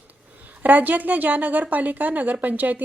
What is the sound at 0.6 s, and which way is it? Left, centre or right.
A woman's voice, right.